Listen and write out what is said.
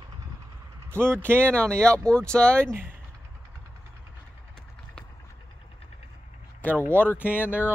Fluid can on the outboard side. Got a water can there.